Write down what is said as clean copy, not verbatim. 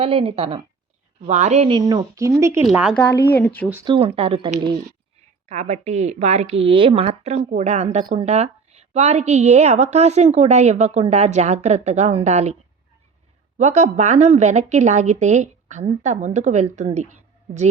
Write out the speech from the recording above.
ఓర్వలేనితనం. వారే నిన్ను కిందికి లాగాలి అని చూస్తూ ఉంటారు తల్లి. కాబట్టి వారికి ఏ మాత్రం కూడా అందకుండా, వారికి ఏ అవకాశం కూడా ఇవ్వకుండా జాగ్రత్తగా ఉండాలి. ఒక బాణం వెనక్కి లాగితే అంత ముందుకు వెళ్తుంది.